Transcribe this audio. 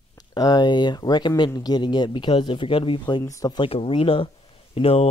I recommend getting it because if you're going to be playing stuff like Arena, you know,